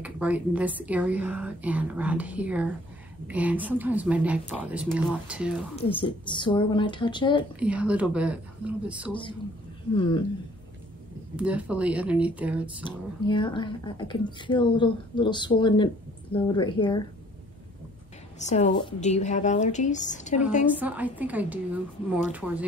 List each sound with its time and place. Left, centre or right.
0.0 s a woman's voice: centre
5.9 s speech: centre
7.5 s a woman's voice: centre
9.9 s speech: centre
11.3 s a woman's voice: centre
12.8 s speech: centre
18.5 s a woman's voice: centre
20.8 s a woman's voice: centre